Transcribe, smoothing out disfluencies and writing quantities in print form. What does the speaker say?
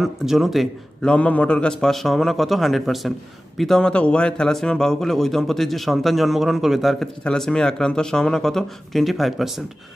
জনুতে লম্বা মটর গাছ পাওয়ার সম্ভাবনা কত? 100%। পিতামাতা উভয়ে থ্যালাসেমিয়া বাহক হলে ওই দম্পতির যে সন্তান জন্মগ্রহণ করবে তার ক্ষেত্রে থ্যালাসেমিয়া আক্রান্ত হওয়ার সম্ভাবনা কত? 25%।